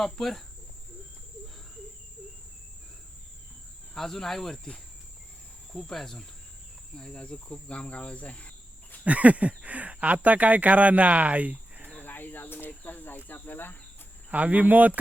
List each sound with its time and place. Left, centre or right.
0.0 s speech: centre
3.9 s speech: centre
5.7 s speech: centre
6.9 s cricket: centre
9.0 s speech: right
12.0 s speech: left
14.3 s speech: right